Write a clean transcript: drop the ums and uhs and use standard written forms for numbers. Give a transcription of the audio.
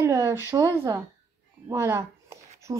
Chose. Voilà. Je vous